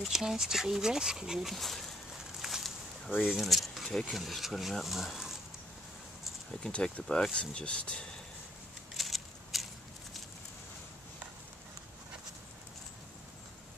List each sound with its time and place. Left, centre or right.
0.0 s speech: centre
1.5 s speech: centre
2.4 s a sound: centre
3.3 s speech: centre
6.7 s speech: centre
8.9 s a sound: centre